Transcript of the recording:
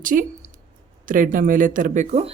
ಥ್ರೆಡ್ನ ಮೇಲೆ ತರಬೇಕು.